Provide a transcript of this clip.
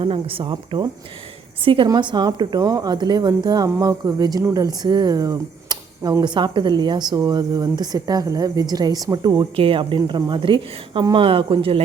நாங்கள் சாப்பிட்டோம். சீக்கிரமாக சாப்பிட்டுட்டோம். அதிலே வந்து அம்மாவுக்கு வெஜ் நூடுல்ஸு அவங்க சாப்பிட்டது இல்லையா, ஸோ அது வந்து செட் ஆகலை. வெஜ் ரைஸ் மட்டும் ஓகே அப்படின்ற மாதிரி அம்மா கொஞ்சம்.